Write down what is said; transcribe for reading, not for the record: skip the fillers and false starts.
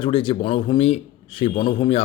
জুড়ে যে বনভূমি, সেই বনভূমি।